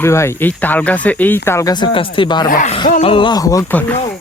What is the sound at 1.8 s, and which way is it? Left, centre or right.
Speech, left.